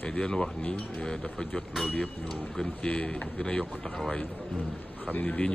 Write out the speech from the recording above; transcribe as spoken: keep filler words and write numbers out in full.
Mais di leen wax ni dafa jot loolu yëpp ñu gën cee ñu gën a yokk taxawaay. Xam ni lii.